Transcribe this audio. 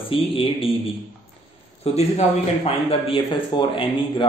CADB. So this is how we can find the BFS for any